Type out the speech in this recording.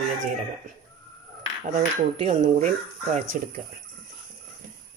ജീരകം അതൊക്കെ കൂട്ടി ഒന്നും കൂടി കുഴച്ചെടുക്കുക.